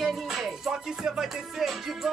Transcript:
É ninguém. Só que cê vai descer de van.